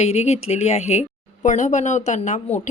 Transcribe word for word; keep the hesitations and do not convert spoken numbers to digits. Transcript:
कैरी घेतलेली आहे. पन्ह बनवताना मोठ्या.